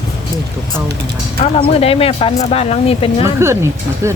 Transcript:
เลขตัวเก่านั่นล่ะ เอาละมื้อใดแม่ฝันว่าบ้านหลังนี้เป็นงาน เมื่อคืนนี่ เมื่อคืน